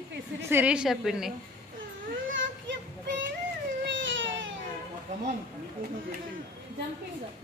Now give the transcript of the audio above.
శిరీష పిన్ని. జంపింగ్.